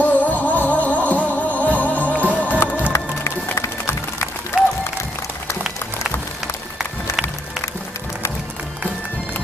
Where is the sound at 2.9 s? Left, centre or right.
Left.